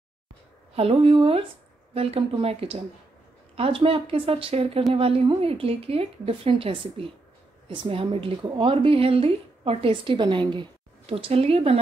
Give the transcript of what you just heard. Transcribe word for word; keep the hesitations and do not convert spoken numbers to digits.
Hello viewers, welcome to my kitchen. आज मैं आपके साथ शेयर करने वाली हूँ इडली की एक डिफरेंट रेसिपी। इसमें हम इडली को और भी हेल्दी और टेस्टी बनाएंगे। तो चलिए बना।